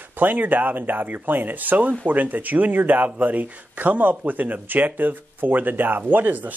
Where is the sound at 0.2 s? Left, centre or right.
Right.